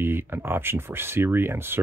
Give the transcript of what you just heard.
An option for Siri and